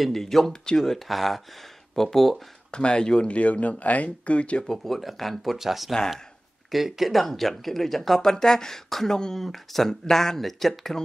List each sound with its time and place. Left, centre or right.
0.1 s speech: centre
2.7 s speech: left
3.3 s speech: left
4.6 s speech: centre